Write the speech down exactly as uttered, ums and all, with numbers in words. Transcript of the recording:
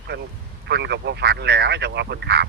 เพิ่นเพิ่นก็บ่ฝันแล้วแต่ว่าเพิ่นถาม